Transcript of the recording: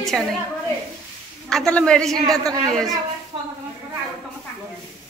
ଇଚ୍ଛା ନାହିଁ। ଆଉ ତାହେଲେ ମେଡ଼ିସିନଟା ତାହେଲେ ନେଇ ଆସ।